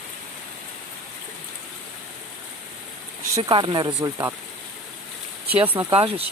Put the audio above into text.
Шикарний результат. Чесно кажучи.